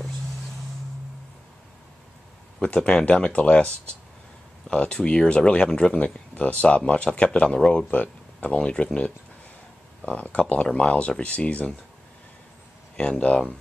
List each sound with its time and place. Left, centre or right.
2.6 s speech: left
12.9 s speech: left